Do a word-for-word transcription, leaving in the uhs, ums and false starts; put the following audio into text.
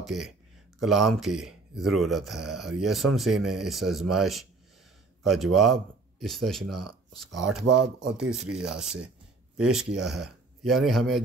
के कलाम की ज़रूरत है। और यसु मसीह ने इस आजमाइश का जवाब इस्तिस्ना उसका आठ बाब और तीसरी आयत से पेश किया है। यानी हमें।